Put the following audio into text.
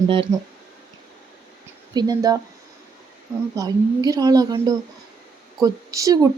ഉണ്ടായിരുന്നു. പിന്നെന്താ, ഭയങ്കര ആളാണ് കണ്ടോ, കൊച്ചു.